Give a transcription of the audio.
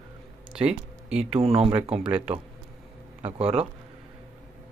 ¿Sí? Y tu nombre completo, ¿de acuerdo?